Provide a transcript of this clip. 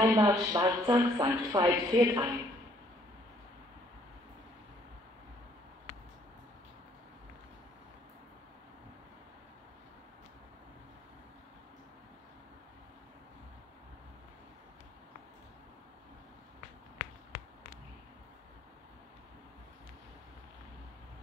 Nach Schwarzach St. Veit fährt ein.